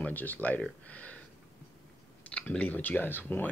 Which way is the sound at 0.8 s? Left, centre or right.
Left.